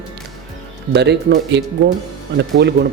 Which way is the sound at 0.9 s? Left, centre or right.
Right.